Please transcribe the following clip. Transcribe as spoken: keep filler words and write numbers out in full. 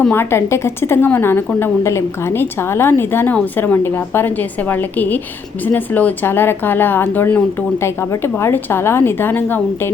మాట అంటే ఖచ్చితంగా మనం అనకుండా ఉండలేం. కానీ చాలా నిదానం అవసరం అండి. వ్యాపారం చేసే వాళ్ళకి బిజినెస్లో చాలా రకాల ఆందోళన ఉంటూ ఉంటాయి కాబట్టి వాళ్ళు చాలా నిదానంగా ఉంటేనే.